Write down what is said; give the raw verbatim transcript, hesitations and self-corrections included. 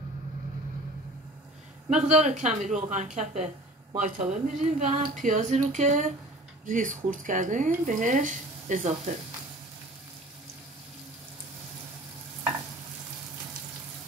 مقدار کمی روغن کف مایتابه می‌ریزیم و پیازی رو که ریز خورد کردیم بهش اضافه.